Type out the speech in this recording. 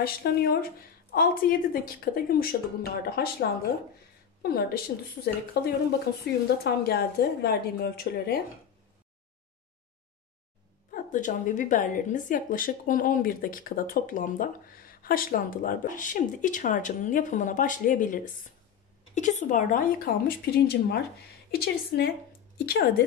Haşlanıyor. 6-7 dakikada yumuşadı, bunlar da haşlandı. Bunları da şimdi süzerek alıyorum. Bakın suyum da tam geldi verdiğim ölçülere. Patlıcan ve biberlerimiz yaklaşık 10-11 dakikada toplamda haşlandılar. Şimdi iç harcının yapımına başlayabiliriz. 2 su bardağı yıkanmış pirincim var. İçerisine 2 adet